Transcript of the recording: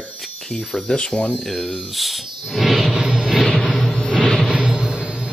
Key for this one is.